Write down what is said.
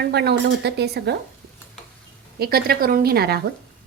बनवलं होतं ते सगळं एकत्र करून घेणार आहोत.